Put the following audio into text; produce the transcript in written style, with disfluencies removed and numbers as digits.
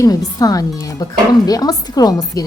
Mi? Bir saniye bakalım bir ama sticker olması gerekiyor.